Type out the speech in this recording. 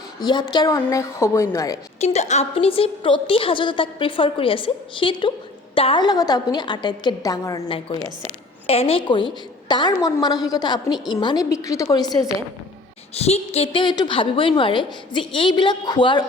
ইয়াতকৈ আৰু অন্যায় হ'বই নোৱাৰে। কিন্তু আপুনি যে প্ৰতি সাজতে তাক প্ৰিফাৰ কৰি আছে, সেইটো তাৰ লগত আপুনি আটাইতকৈ ডাঙৰ অন্যায় কৰি আছে। এনে কৰি তাৰ মন মানসিকতা আপুনি ইমানেই বিকৃত কৰিছে যে সি কেতিয়াও এইটো ভাবিবই নোৱাৰে যে এইবিলাক খোৱাৰ।